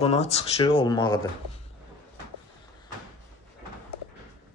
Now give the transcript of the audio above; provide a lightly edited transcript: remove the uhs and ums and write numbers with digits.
Balkona çıxışı olmağıdır.